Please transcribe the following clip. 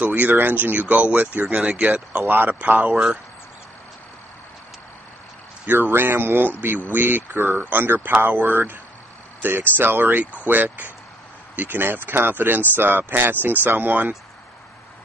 So either engine you go with, you're going to get a lot of power. Your Ram won't be weak or underpowered. They accelerate quick. You can have confidence passing someone.